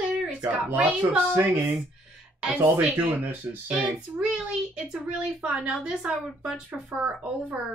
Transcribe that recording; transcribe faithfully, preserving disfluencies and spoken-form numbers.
It's got, It's got lots of singing. That's all they do in this is sing. It's really, it's really fun. Now this I would much prefer over.